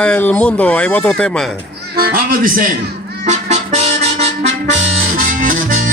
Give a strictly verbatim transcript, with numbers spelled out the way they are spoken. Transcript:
El mundo, ahí va otro tema. Vamos, dice.